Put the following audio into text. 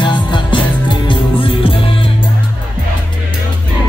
Hasta que triunfe.